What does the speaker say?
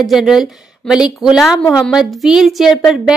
General Malik Ghulam Mohammad wheel chair पर।